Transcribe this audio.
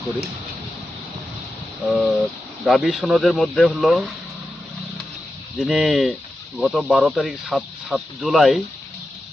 করি। দাবি সনদের মধ্যে হলো, যিনি গত 12 তারিখ 7 জুলাই।